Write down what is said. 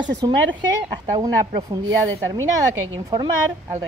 Se sumerge hasta una profundidad determinada que hay que informar.